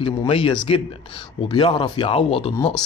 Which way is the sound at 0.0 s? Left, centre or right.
Left.